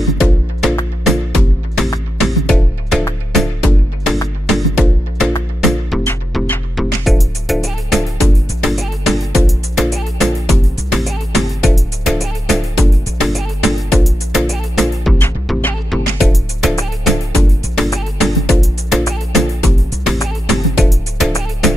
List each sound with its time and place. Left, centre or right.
0.0 s music: centre
2.1 s music: centre
4.5 s music: centre
20.4 s music: centre